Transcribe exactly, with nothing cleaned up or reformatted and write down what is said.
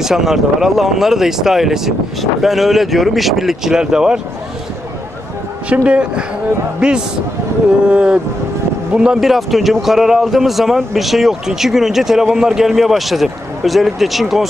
İnsanlar da var. Allah onları da ıslah eylesin. Ben öyle diyorum. İşbirlikçiler de var. Şimdi biz e, bundan bir hafta önce bu kararı aldığımız zaman bir şey yoktu. İki gün önce telefonlar gelmeye başladı. Özellikle Çin